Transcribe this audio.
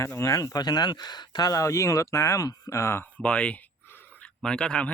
ตรงนั้น เพราะฉะนั้นถ้าเรายิ่งรดน้ำ บ่อย มันก็ทำให้